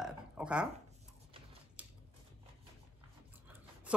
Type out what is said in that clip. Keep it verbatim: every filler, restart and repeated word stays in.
Okay? So